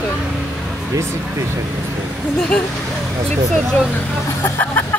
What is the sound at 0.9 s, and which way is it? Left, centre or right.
Speech, right.